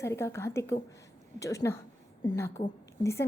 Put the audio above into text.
సరిగా కార్తీక్, జ్యోత్స్న నాకు నిజంగా.